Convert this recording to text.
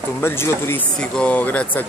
Un bel giro turistico grazie al